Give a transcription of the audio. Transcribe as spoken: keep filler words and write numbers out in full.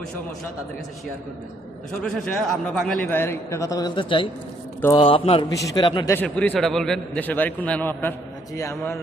সমস্যা তাদের কাছে শেয়ার করবেন। তো সর্বশেষে আমরা বাঙালি ভাইয়ের একটা কথা বলতে চাই। তো আপনার বিশেষ করে আপনার দেশের পরিচয়টা বলবেন, দেশের বাড়ি কোন আপনার? জি, আমার।